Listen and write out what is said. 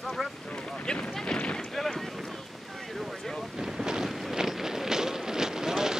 Yep.